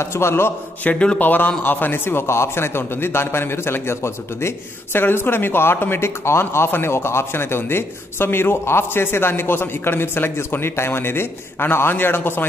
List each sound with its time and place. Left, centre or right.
0.0 s speech: left
0.8 s a man's voice: centre